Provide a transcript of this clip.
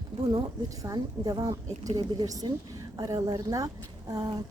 Bunu lütfen devam ettirebilirsin. Aralarına.